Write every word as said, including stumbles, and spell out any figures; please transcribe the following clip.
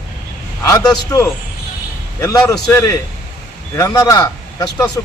ಆದಷ್ಟು ಎಲ್ಲರೂ ಸೇರಿ ಜನರ ಕಷ್ಟ ಸುಖ.